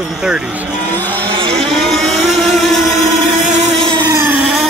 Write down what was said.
And 30s.